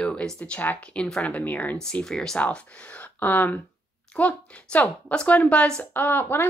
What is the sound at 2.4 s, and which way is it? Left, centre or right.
Speech, centre.